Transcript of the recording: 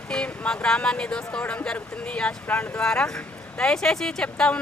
మా గ్రామాన్ని దోసుకోవడం జరుగుతుంది యాష్ ప్లాంట్ ద్వారా. దయచేసి చెప్తా.